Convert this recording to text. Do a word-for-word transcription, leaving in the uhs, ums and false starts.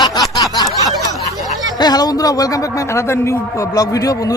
এই হ্যালো বন্ধুরা, welcome back my another new blog video. বন্ধুরা।